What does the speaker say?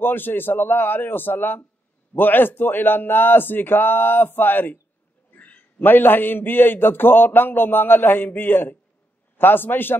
Golshay sala Allahu alayhi wasalam, bucithtu ila annaasi kaafa eri, may lahay imbiyey dadka oo dhan dhomaanga lahay imbiyeeri taas maysha.